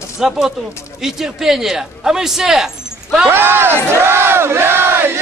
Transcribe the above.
Заботу и терпение. А мы все поздравляем!